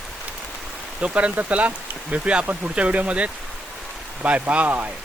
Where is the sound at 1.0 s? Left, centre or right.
Right.